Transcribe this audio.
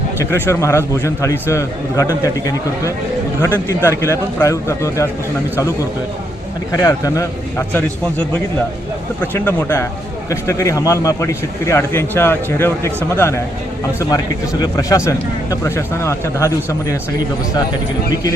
चक्रेश्वर महाराज भोजन थाळीचं उद्घाटन त्या ठिकाणी करतोय. उद्घाटन 3 तारखेला आहे, पण प्रायोगिक तत्वावरती आजपासून आम्ही चालू करतोय. आणि खऱ्या अर्थानं आजचा रिस्पॉन्स जर बघितला तर प्रचंड मोठा आहे. कष्टकरी, हमाल, मापाडी, शेतकरी, आडते यांच्या चेहऱ्यावरती एक समाधान आहे. आमचं मार्केटचं सगळं प्रशासन, त्या प्रशासनानं मागच्या 10 दिवसामध्ये ह्या सगळी व्यवस्था त्या ठिकाणी उभी केली.